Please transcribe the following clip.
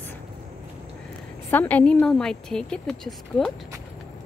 Some animal might take it, which is good.